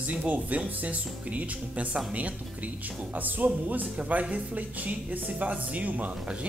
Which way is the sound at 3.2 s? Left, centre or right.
Right.